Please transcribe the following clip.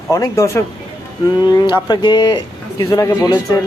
অনেক দর্শক আপনাকে কিছুদিন আগে বলেছেন।